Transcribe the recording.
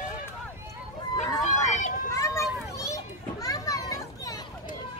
Mama, see? Mama, look.